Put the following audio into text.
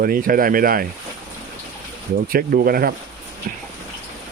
ตัวนี้ใช้ได้ไม่ได้ เดี๋ยวเช็คดูกันนะครับ